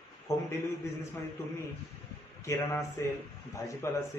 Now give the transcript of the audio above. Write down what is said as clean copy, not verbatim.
Home delivery बिझनेसमध्ये तुम्ही किराणा असेल, भाजीपाला असेल.